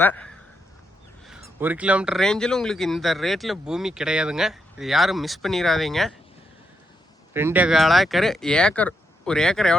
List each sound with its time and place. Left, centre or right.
0.0 s speech: centre
1.5 s speech: centre
7.3 s speech: centre